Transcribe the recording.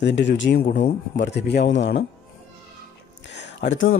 ഇതിന്റെ രുചിയും ഗുണവും വർദ്ധിപ്പിക്കാവുന്നതാണ്. അടുത്തത്.